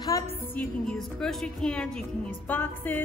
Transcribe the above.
Cups, you can use grocery cans, you can use boxes.